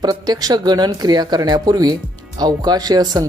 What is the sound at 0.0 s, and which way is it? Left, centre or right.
Speech, centre.